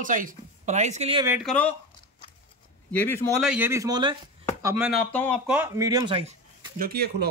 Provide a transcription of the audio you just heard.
Size. Price के लिए wait करो। ये भी स्मॉल है, ये भी स्मॉल है। अब मैं नापता हूँ आपका मीडियम साइज, जो कि ये खुला।